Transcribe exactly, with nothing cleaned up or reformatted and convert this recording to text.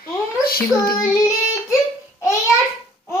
Onu Şimdi- söyledim. Eğer.